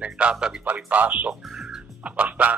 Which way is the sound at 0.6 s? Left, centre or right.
Right.